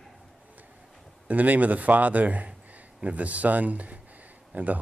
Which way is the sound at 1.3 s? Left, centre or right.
Right.